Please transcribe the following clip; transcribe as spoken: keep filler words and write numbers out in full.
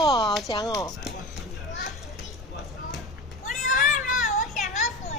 哇，好强哦！我流汗了，我想喝水。